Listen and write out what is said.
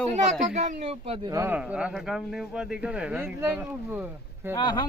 આખા ગામની ઉપાધિ. હા, આખા ગામની ઉપાધિ કરે. ઈ જ લઈને ઊભો. આ.